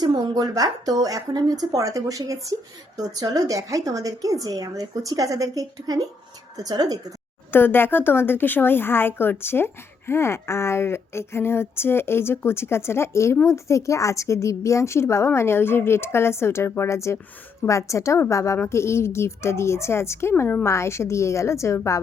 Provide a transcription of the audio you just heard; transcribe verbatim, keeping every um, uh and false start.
মঙ্গলবার, তো এখন আমি হচ্ছে পড়াতে বসে গেছি। তো চলো দেখাই তোমাদেরকে যে আমাদের কচি কাচাদেরকে একটুখানি। তো চলো দেখতে থাকো। তো দেখো তোমাদেরকে সবাই হাই করছে। হ্যাঁ, আর এখানে হচ্ছে এই যে কচি কাচারা, এর মধ্যে থেকে আজকে দিব্যাংশীর বাবা, মানে ওই যে red colour sweater পরা যে বাচ্চাটা, ওর বাবা আমাকে এই গিফটটা দিয়েছে আজকে। মানে ওর মা এসে দিয়ে গেল যে ওর বাবা।